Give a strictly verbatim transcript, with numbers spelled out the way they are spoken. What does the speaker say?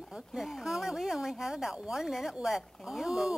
Okay. Miz Conley, we only have about one minute left. Can you Oh. believe